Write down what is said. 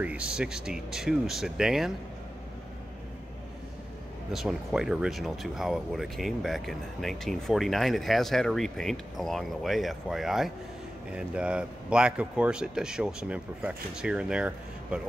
62 sedan. This one quite original to how it would have came back in 1949. It has had a repaint along the way, FYI. And black, of course, it does show some imperfections here and there, but